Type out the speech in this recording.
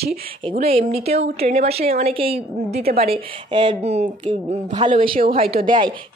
এগুলো এমনিতেও ট্রেনে বাসে অনেকেই দিতে পারে, ভালোবেসেও হয়তো দেয়।